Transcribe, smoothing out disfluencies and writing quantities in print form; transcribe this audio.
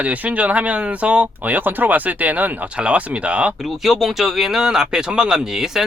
시운전하면서 에어컨 틀어봤을 때는 잘 나왔습니다. 그리고 기어봉 쪽에는 앞에 전방감지.